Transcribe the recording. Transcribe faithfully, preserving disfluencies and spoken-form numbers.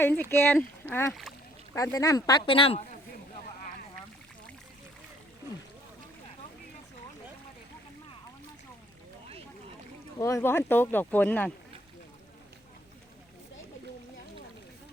เป็นสิแกนอ่ะ ปันไปน้ำปักไปน้ำ โอ้ยบ่ทันตกดอกฝนนั่น